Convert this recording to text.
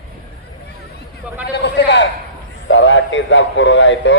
सराटीचा पोरगा आहे तो.